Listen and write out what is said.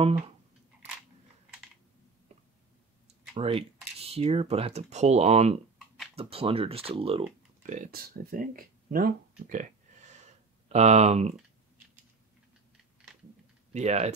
Right here, but I have to pull on the plunger just a little bit, I think. No? Okay. Yeah,